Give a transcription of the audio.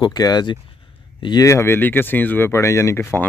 को क्या है जी, ये हवेली के सीन्स हुए पड़े हैं, यानी कि फार्म।